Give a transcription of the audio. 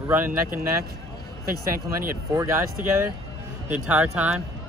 Running neck and neck. I think San Clemente had 4 guys together the entire time.